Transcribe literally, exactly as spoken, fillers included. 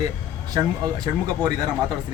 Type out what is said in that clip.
ಷಣ್ಮು ಷಣ್ಮುಖಪ್ಪ ಅವರು ಇದ್ದಾರೆ, ಮಾತಾಡ್ತೀನಿ.